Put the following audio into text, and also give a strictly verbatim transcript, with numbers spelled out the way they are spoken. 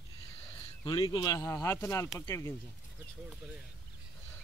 हुणी को मैं हाथ नाल पकड़ गिनसा। छोड़ परे।